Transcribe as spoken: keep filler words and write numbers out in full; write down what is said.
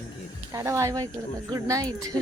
Tata, bye bye করে দাও, good night.